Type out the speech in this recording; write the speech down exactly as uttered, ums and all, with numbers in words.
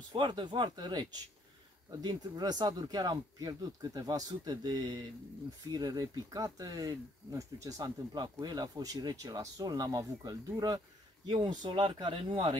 Foarte, foarte reci. Din răsaduri chiar am pierdut câteva sute de fire repicate, nu știu ce s-a întâmplat cu ele, a fost și rece la sol, n-am avut căldură. E un solar care nu are